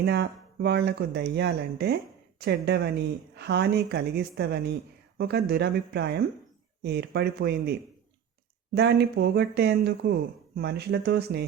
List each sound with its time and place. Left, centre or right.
0.0 s speech: right